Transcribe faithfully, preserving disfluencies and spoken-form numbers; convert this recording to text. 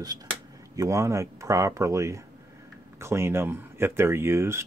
You want to properly clean them if they're used.